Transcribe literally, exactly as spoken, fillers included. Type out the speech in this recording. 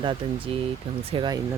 다든지 병세가 있는.